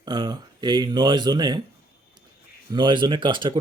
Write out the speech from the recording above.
এই 9 জনে কাজটা।